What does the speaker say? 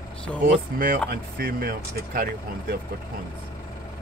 So both male and female, they carry horns, they've got horns.